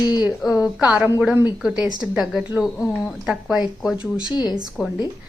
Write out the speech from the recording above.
ఈ కారం కూడా మీకు టేస్ట్కి తగ్గట్లు తక్కువ ఎక్కువ చూసి వేసుకోండి.